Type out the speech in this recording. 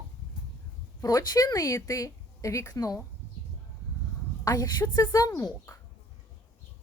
Прочинити вікно. А якщо це замок?